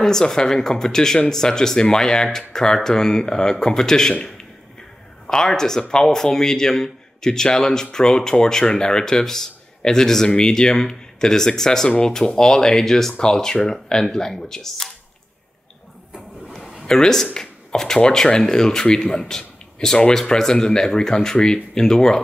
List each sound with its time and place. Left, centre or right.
0.0 s a man's voice: centre
16.8 s speech: centre